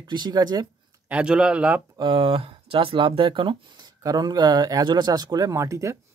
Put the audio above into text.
কৃষিকাজে অ্যাজোলা চাষ লাভদায়ক কেন? কারণ অ্যাজোলা চাষ করলে মাটিতে